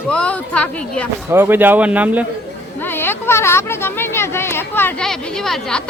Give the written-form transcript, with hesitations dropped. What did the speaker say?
બહુ થાકી ગયા. હવે કોઈ દી આવવાનું નામ લે? ના, એકવાર આપણે ગમે ત્યાં જઈએ, એકવાર જઈએ, બીજી વાર જાતા.